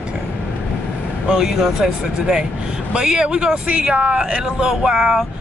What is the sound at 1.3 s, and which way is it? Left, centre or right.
Speech, centre.